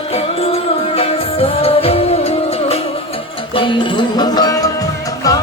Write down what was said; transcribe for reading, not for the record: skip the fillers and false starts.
સ્વરૂપ ત્રિભુવન.